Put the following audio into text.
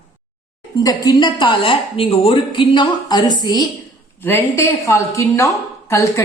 இந்த கிண்ணத்தால நீங்க ஒரு கிண்ணம் அரிசி, 2.25 கிண்ணம் கல்கண்டு.